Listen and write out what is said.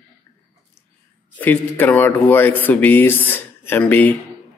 फिर कन्वर्ट हुआ 120 MB।